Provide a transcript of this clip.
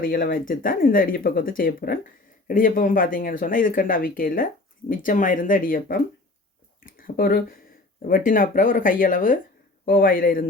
கறிகளை வச்சு தான் இந்த இடியப்ப கொத்து செய்ய போகிறேன். இடியப்பம் பார்த்தீங்கன்னு சொன்னால் இதுக்கண்டு அவிக்கையில் மிச்சமாக இருந்த இடியப்பம். அப்போ ஒரு வெட்டின அப்புறம் ஒரு கையளவு ஓவாயில் இருந்து.